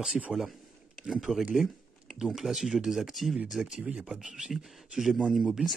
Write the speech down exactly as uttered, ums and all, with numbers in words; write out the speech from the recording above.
Voilà, on peut régler. Donc là, si je le désactive, il est désactivé, il n'y a pas de souci. Si je le mets en immobile,